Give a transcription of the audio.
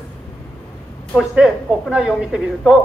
そして国内を見てみると、